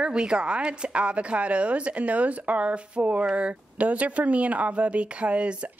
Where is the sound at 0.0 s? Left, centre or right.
Right.